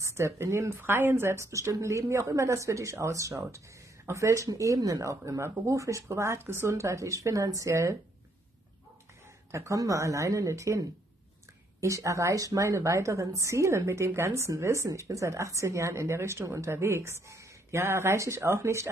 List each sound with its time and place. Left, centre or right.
0.0 s a woman's voice: right
9.5 s a woman's voice: right